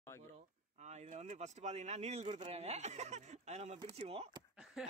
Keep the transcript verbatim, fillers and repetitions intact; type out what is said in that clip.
போகிறோம். இதுல வந்து ஃபர்ஸ்ட் பாத்தீங்கன்னா நீடில் கொடுத்துருக்காங்க, அதை நம்ம பிரிச்சுருவோம்.